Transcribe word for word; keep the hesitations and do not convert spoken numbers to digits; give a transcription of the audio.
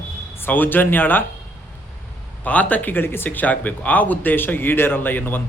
ಸೌಜನ್ಯಳ ಪಾತಕಿಗಳಿಗೆ ಶಿಕ್ಷೆ ಆಗಬೇಕು. ಆ ಉದ್ದೇಶ ಈಡೇರಲ್ಲ ಎನ್ನುವಂಥ.